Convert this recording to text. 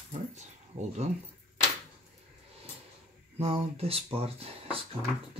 Right, all done. Now this part is coming to